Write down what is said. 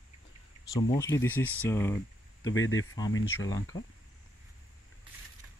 So mostly this is the way they farm in Sri Lanka.